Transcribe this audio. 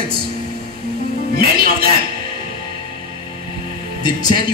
Many of them, they tell you.